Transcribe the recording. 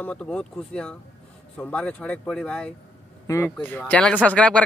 मैं तो बहुत खुशी हाँ। सोमवार के छोड़े के पड़ी भाई। चैनल के सब्सक्राइब कर।